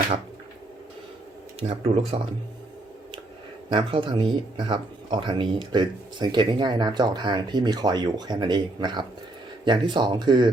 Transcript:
นะครับ ดูลูกศร น้ำเข้าทางนี้นะครับ ออกทางนี้หรือสังเกตง่ายๆน้ำจะออกทางที่มีคอยอยู่แค่นั้นเองนะครับ อย่างที่ 2 คือ